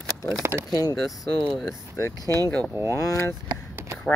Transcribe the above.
What's the King of Swords? The King of Wands.